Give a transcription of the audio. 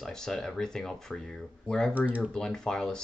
I've set everything up for you. Wherever your blend file is